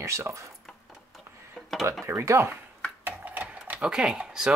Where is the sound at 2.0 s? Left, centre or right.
Right.